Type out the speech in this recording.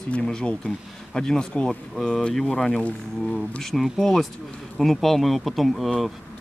Синим и желтым. Один осколок его ранил в брюшную полость. Он упал, мы его потом